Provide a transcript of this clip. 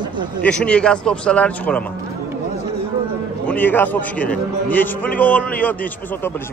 Shuni egasi topsalar chiqaraman. Buni egasi topish kerak. Nechi pulga oldi yo nechi pul sota bilish.